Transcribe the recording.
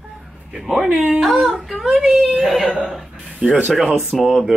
Good morning. Oh, good morning. You guys check out how small the